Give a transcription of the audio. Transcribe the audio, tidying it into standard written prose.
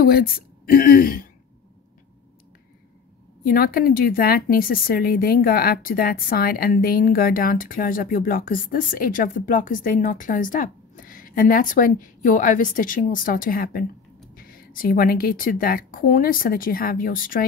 Words, you're not going to do that necessarily, then go up to that side and then go down to close up your block, because this edge of the block is then not closed up. And that's when your overstitching will start to happen. So you want to get to that corner so that you have your straight